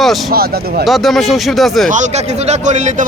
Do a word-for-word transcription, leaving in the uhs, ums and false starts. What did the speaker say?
দশ। হ্যাঁ দাদু ভাই। দর দামের সুযোগ সুবিধা আছে। হালকা কিছুটা করে নিতে।